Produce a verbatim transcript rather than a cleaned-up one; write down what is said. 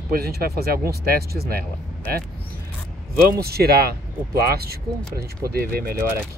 Depois a gente vai fazer alguns testes nela, né? Vamos tirar o plástico para a gente poder ver melhor aqui.